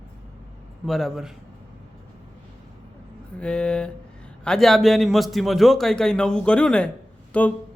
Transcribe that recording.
બરાબર. એ આજે આ બેની મસ્તીમાં જો કંઈ કંઈ નવું કર્યું ને તો.